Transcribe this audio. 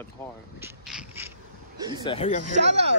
Car. You said hurry up, hurry up.